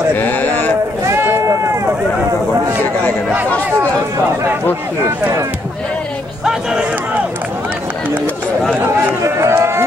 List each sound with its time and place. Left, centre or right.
0.2 s sheep: left
1.0 s run: right
9.2 s a man's voice: right